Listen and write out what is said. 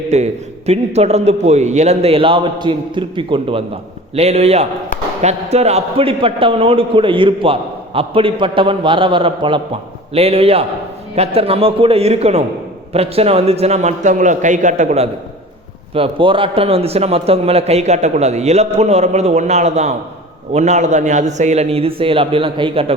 பின்தொடர்ந்து போய் இழந்த எல்லாவற்றையும் திருப்பி கொண்டு வந்தான். லேலுயா. கர்த்தர் அப்படிப்பட்டவனோடு கூட இருப்பார். அப்படிப்பட்டவன் வர வர பழப்பான். லேலுயா. கர்த்தர் நம்ம கூட இருக்கணும். பிரச்சனை வந்துச்சுன்னா மற்றவங்கள கை காட்டக்கூடாது. இப்போ போராட்டம்னு வந்துச்சுன்னா மற்றவங்க மேலே கை காட்டக்கூடாது. இழப்புன்னு வரும்பொழுது ஒன்னால தான், நீ அது செய்யலை, நீ இது செய்யலை, அப்படியெல்லாம் கை காட்ட.